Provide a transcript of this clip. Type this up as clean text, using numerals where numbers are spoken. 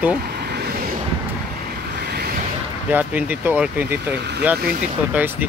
Yeah, 22 or 23. Yeah, 22, Thursday.